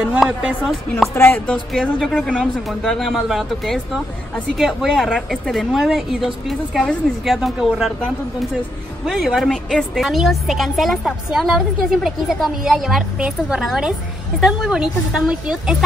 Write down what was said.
De 9 pesos y nos trae dos piezas. Yo creo que no vamos a encontrar nada más barato que esto, así que voy a agarrar este de 9 y dos piezas, que a veces ni siquiera tengo que borrar tanto, entonces voy a llevarme este. Amigos, se cancela esta opción. La verdad es que yo siempre quise toda mi vida llevar de estos borradores. Están muy bonitos, están muy cute. Esta